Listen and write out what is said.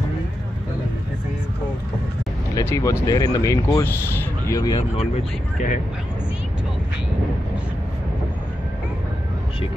Let's see what's there in the main course. Here we have non-veg. क्या है?